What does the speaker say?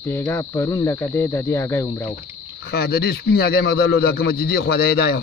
بیګا پرون لکه دی د دې هګۍ عمره و. ښه، د دې سپینې هګۍ مقدار لو دا کومه چې دې خوا ده دا یو.